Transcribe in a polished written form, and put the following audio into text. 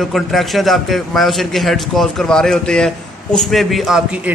Contraction आपके myosin के heads cause करवा रहे होते हैं उसमें भी आपकी।